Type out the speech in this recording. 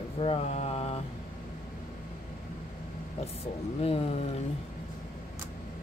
Ra, a full moon.